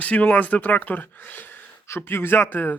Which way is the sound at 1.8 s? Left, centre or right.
Left.